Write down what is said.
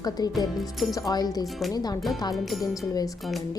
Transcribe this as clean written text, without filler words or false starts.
ఒక 3 table spoons oil తీసుకొని దాంట్లో తాలింపు దినుసులు వేసుకోవాలండి.